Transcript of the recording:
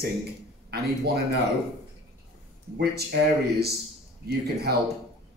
And he'd want to know which areas you can help.